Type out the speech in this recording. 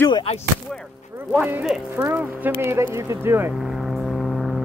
Do it, I swear. Watch this. Prove to me that you could do it.